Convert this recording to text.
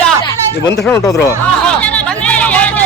ನೀವು ಬಂದ ತಕ್ಷಣ ಹೊಂಟೋದ್ರು.